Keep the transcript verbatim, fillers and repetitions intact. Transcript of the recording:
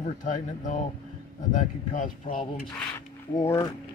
Over tighten it though, uh, that could cause problems. Or